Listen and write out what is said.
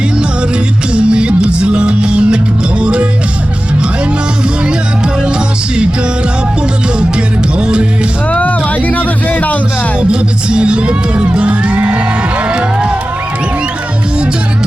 নারী তুমি বুঝলাম অনেক পরে, আয়না হইয়া করলা শিকার আপন লোকের ঘরে। ও ভাগিনা তো সেই ডান্স দেয়। স্বভাব ছিল পর্দারি। হৃদয় উজাড়।